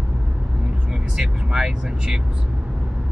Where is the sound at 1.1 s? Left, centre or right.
Centre.